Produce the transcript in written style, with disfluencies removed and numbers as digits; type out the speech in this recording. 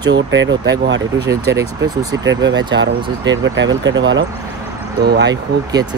जो ट्रेन होता है गुवाहाटी टू सिलचर एक्सप्रेस, उसी ट्रेन में मैं जा रहा हूँ, उसी ट्रेन में ट्रैवल करने वाला हूँ। तो I hope कि अच्छे।